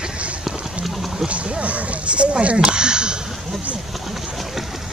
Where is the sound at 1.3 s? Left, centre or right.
Right.